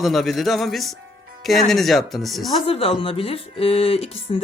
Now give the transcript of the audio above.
Alınabilir ama biz kendiniz yaptınız siz. Hazır da alınabilir. İkisini.